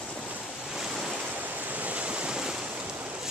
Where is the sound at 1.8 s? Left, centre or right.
Right.